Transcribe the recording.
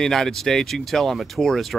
The United States. You can tell I'm a tourist.